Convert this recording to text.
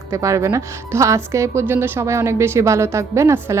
পারবে না। তো আজকে এই পর্যন্ত, সবাই অনেক বেশি ভালো থাকবেন। আসসালাম।